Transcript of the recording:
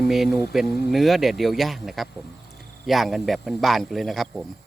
เมนูเป็นเนื้อแดดเดียวย่างนะครับผม ย่างกันแบบบ้านๆกันเลยนะครับผม